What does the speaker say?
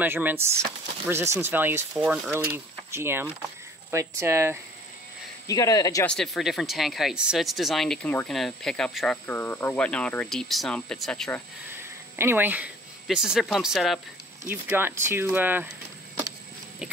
Measurements, resistance values for an early GM, but you gotta adjust it for different tank heights. So it's designed it can work in a pickup truck or whatnot, or a deep sump, etc. Anyway, this is their pump setup. You've got to, it